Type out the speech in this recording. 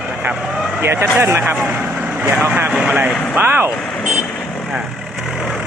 นะครับ เกียร์ shuttle นะครับ เกียร์เข้าข้างพวงมาลัยว้าว